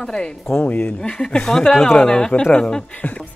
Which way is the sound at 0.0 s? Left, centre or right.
Centre.